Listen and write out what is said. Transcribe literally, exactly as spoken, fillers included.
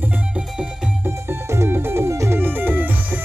(no speech)